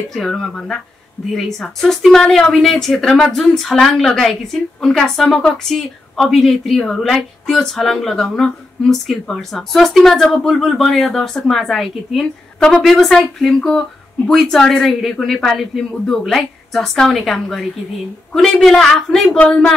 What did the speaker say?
अभिनेत्रीहरूमा भन्दा धेरै छ। स्वस्तिमाले अभिनय क्षेत्रमा जुन छलाङ लगाएकी छिन्, उनका समकक्षी अभिनेत्रीहरूलाई त्यो छलाङ लगाउन मुस्किल पर्छ। स्वस्तिमा जब बुलबुल बनेर दर्शक माझ आएकी थिइन्, तब व्यावसायिक फिल्मको बुइ चढेर हिँडेको नेपाली फिल्म उद्योगलाई झस्काउने काम गरेकी थिइन्। कुनै बेला आफ्नै बलमा।